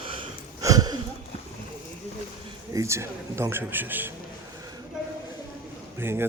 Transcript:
এই যে ধ্বংসাবশেষ ভেঙে।